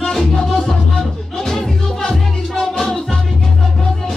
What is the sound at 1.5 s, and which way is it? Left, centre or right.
Music, centre.